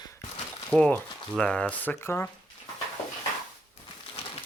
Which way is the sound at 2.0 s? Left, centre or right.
Left.